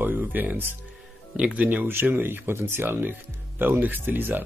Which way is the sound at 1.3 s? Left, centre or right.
Centre.